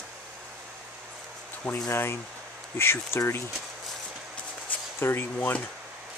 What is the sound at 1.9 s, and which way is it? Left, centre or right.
Speech, left.